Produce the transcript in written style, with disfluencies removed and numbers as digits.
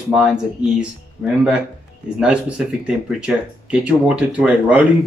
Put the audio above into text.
Minds at ease. Remember, there's no specific temperature. Get your water to a rolling